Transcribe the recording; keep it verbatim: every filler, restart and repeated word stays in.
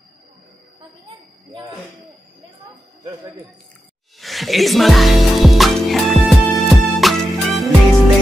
Kakinya jangan belok. Terus lagi. It's my life.